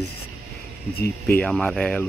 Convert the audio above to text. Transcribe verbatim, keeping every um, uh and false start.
De ipê amarelo.